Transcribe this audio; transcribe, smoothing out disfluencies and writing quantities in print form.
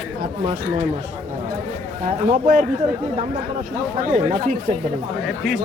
8 মাস 9 মাস। আচ্ছা, 90-এর ভিতরে কি দাম দর করার সুযোগ থাকে না ফিক্স একবারে? ফিস।